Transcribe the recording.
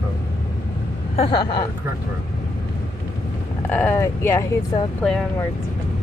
Yeah, he's a play on words.